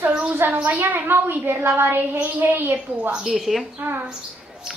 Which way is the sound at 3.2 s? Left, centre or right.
Centre.